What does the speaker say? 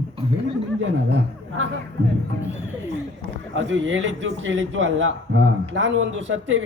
ಹೇಳಿದ್ದು ನಿಮ್ ಜನ ಅಲ್ಲ. ಅದು ಹೇಳಿದ್ದು ಕೇಳಿದ್ದು ಅಲ್ಲ. ನಾನು ಒಂದು ಸತ್ಯ.